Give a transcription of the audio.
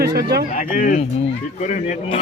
হুম। ঠিক করে নেট।